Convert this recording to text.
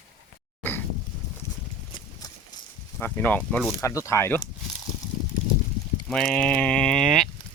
มาพี่น้องมาหลุนคันสุดท้ายด้วย แหม่